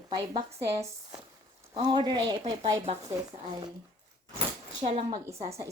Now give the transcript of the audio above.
5 boxes. Kung order ay 5 boxes ay siya lang mag-isa sa.